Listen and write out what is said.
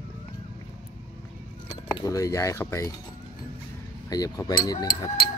ผมก็เลยย้ายเข้าไป ขยับเข้าไปนิดนึงครับ